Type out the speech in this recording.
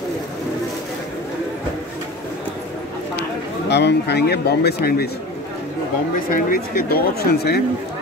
अब हम खाएंगे बॉम्बे सैंडविच। बॉम्बे सैंडविच के दो ऑप्शंस हैं।